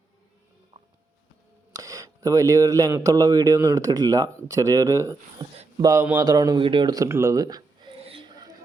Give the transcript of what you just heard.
ഇത് വലിയൊരു ലെങ്ത്തുള്ള വീഡിയോ ഒന്നും എടുത്തിട്ടില്ല, ചെറിയൊരു ഭാഗം മാത്രമാണ് വീഡിയോ എടുത്തിട്ടുള്ളത്.